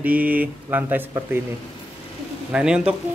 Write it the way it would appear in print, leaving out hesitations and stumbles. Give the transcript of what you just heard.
Di lantai seperti ini. Nah, ini untuk